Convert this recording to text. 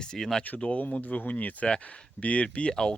І на чудовому двигуні. Це BRP.